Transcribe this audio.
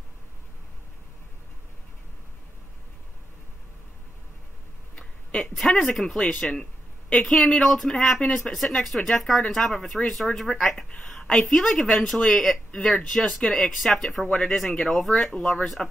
10 is a completion. It can mean ultimate happiness, but sit next to a death card on top of a 3 of Swords. I feel like eventually they're just going to accept it for what it is and get over it. Lovers up.